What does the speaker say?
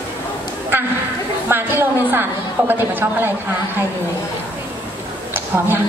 อ่ะ มาที่โรบินสันปกติมาช็อปอะไรคะใครเลย พร้อมยัง?